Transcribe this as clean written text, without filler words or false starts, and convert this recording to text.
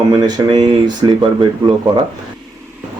কম্বিনেশনে এই স্লিপার বেডগুলো করা।